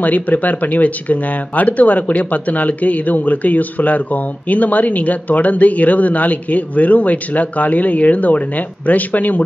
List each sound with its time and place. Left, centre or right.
0.0 s speech: left